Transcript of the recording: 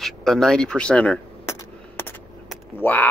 A 90%er. Wow.